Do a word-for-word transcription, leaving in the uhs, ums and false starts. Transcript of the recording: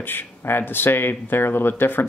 Which I had to say they're a little bit different.